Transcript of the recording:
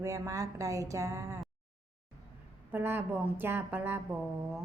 แวะมาได้จ้า ปลาร้าบองจ้าปลาร้าบอง